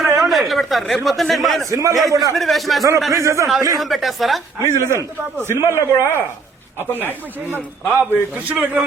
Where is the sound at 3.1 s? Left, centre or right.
Right.